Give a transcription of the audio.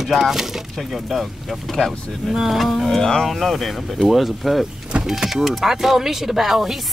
Josh, check your dog. That's what cat was sitting there. No. I don't know then. It was a pet, for sure. I told Mishi about, oh, he's.